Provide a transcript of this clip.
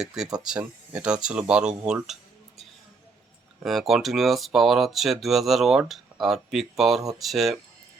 দেখতেই পাচ্ছেন, এটা হচ্ছিল 12 ভোল্ট। কন্টিনিউয়াস পাওয়ার হচ্ছে 2000 ওয়াট আর পিক পাওয়ার হচ্ছে